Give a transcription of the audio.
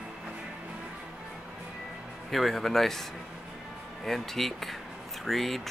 Here we have a nice antique 3